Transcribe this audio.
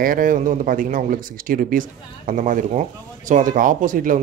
பேரே வந்து பார்த்தீங்கன்னா உங்களுக்கு 60 ருபீஸ் அந்த மாதிரி இருக்கும். ஸோ அதுக்கு ஆப்போசிட்டில் வந்து.